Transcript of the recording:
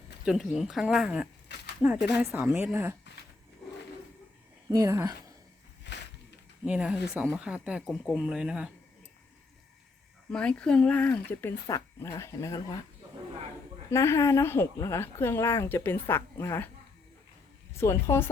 จนถึงข้างล่างอะ น่าจะได้3 เมตรนะคะ นี่นะคะ นี่นะคะคือเสามะค่าแต้กลมๆเลยนะคะ ไม้เครื่องล่างจะเป็นสักนะคะ เห็นไหมคะลูกค้า หน้า5หน้า6นะคะ เครื่องล่างจะเป็นสักนะคะ ส่วนข้อ